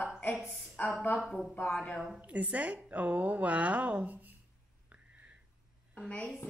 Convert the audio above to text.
It's a bubble bottle. Is it? Oh, wow. Amazing.